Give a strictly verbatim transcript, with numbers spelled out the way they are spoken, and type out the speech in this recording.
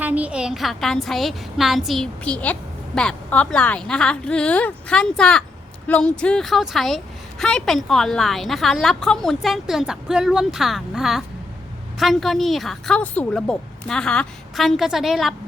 ค่นี้เองค่ะ การใช้งาน จี พี เอส แบบออฟไลน์นะคะ หรือท่านจะลงชื่อเข้าใช้ให้เป็นออนไลน์นะคะ รับข้อมูลแจ้งเตือนจากเพื่อนร่วมทางนะคะ ท่านก็นี่ค่ะ เข้าสู่ระบบนะคะ ท่านก็จะได้รับ